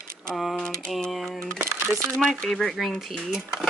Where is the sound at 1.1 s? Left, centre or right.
Centre.